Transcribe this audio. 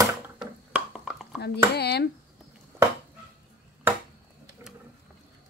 Làm gì đấy em?